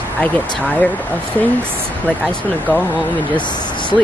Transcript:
I get tired of things. Like, I just want to go home and just sleep.